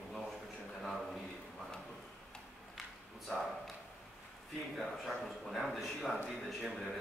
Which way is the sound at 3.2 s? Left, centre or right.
Centre.